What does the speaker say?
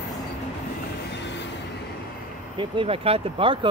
Can't believe I caught the barco